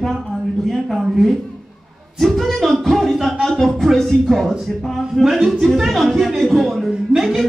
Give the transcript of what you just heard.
Pas rien qu'en lui. Depending on God is an act of praising God. When you depend on Him alone, making